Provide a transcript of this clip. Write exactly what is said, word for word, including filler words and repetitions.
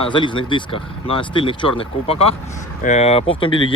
Залізних дисках, на стильних чорних ковпаках. Е, По автомобілю є.